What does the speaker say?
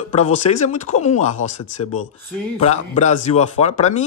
Pra vocês é muito comum a roça de cebola. Sim, pra Brasil afora, pra mim.